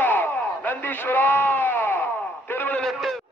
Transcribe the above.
நந்தீஸ்வரா. தெருவில் 8.